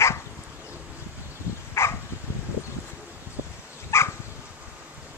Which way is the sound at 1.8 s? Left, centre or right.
Left.